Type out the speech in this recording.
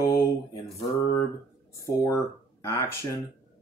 And verb, for, action.